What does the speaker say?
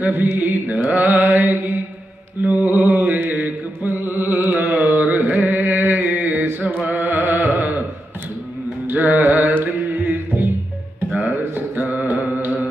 कभी न आएगी, लो एक पल और है समा, सुन जा दिल की दास्तां।